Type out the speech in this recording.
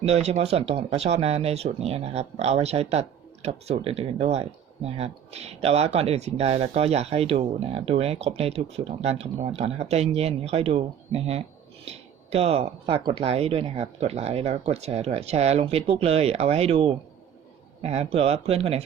โดยเฉพาะส่วนตัวผมก็ชอบนะในสูตรนี้นะครับ เอาไว้ใช้ตัดกับสูตรอื่นๆด้วยนะครับ แต่ว่าก่อนอื่นสิ่งใดแล้วก็อยากให้ดูนะครับ ดูให้ครบในทุกสูตรของการคำนวณก่อนนะครับ ใจเย็นๆค่อยๆดูนะฮะ ก็ฝากกดไลค์ด้วยนะครับ กดไลค์แล้วก็กดแชร์ด้วย แชร์ลง Facebook เลย เอาไว้ให้ดู นะฮะเผื่อว่าเพื่อนคนไหน